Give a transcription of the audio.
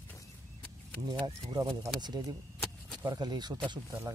নিয়ে ঘুরা বাঁধে পানি ছিটিয়ে দিব, পরে খালি সুতা সুতা লাগা।